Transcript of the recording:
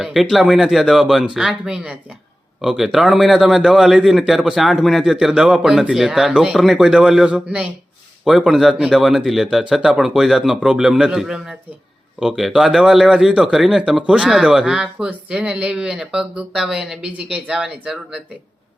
કેટલા મહિનાથી આ દવા બંધ છે? 8 મહિના થયા. ઓકે, 3 મહિના તમે દવા લીધી ને ત્યાર પછી 8 મહિનાથી અત્યારે દવા પણ નથી લેતા. છે, હા, ડોક્ટરની કોઈ દવા લ્યો છો? નહીં. કોઈ પણ જાતની દવા નથી લેતા, છતાં પણ કોઈ જાતનો પ્રોબ્લેમ નથી. પ્રોબ્લેમ નથી. ઓકે, તો આ દવા લેવા જેવી તો ખરી ને? તમે ખુશ ને દવાથી? હા, ખુશ. જેને લેવી હોય ને, પગ દુખતા હોય એને બીજી કઈ જવાની જરૂર નથી.